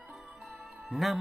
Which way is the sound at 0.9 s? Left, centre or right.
Centre.